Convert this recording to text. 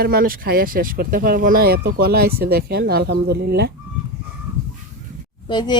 আর মানুষ খাইয়া শেষ করতে পারবো না, এত কলা আইছে দেখেন, আলহামদুলিল্লাহ। তো এই যে।